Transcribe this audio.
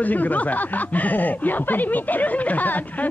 心ください。もうやっぱり見てるんだ。